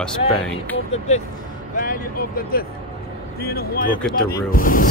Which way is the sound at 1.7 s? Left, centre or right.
Left.